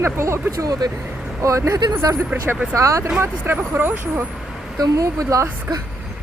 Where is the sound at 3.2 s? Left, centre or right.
Right.